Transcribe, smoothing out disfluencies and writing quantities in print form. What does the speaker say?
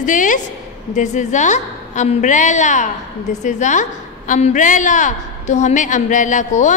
This is a umbrella. This is a umbrella. तो हमें umbrella को।